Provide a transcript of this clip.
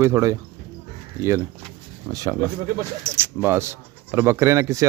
थोड़ा जा ये ले, माशाल्लाह। बस और बकरे ना किसी।